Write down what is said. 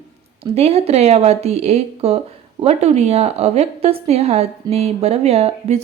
देहत्रयावाती एक वटुनिया अव्यक्त स्नेहाने बरव्या.